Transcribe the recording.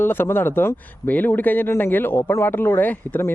ശ്രമം നടത്തും. വെയിൽ കൂടി കഴിഞ്ഞിട്ടുണ്ടെങ്കിൽ ഓപ്പൺ വാട്ടറിലൂടെ ഇത്തരം.